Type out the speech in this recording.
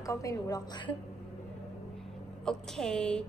ก็ไม่รู้หรอก โอเค